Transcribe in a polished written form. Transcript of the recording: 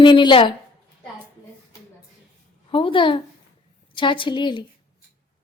ಏನಿಲ್ಲ. ಹೌದಾ? ಚಾ ಚೆಲ್ಲಿ.